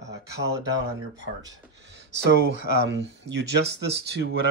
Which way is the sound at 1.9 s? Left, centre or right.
Right.